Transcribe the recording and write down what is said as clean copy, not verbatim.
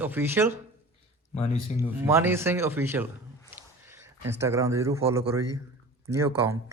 Official. Mani Singh. Mani Singh official Instagram تے ضرور follow کرو جی، نیو اکاؤنٹ۔